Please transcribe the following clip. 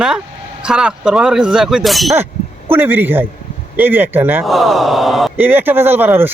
না খারা, তোর বাবার কাছে যা কইতাছি। হ্যাঁ, কোনে বিড়ি খাই? এই একটা না, এই একটা ভেজাল পাড়ার।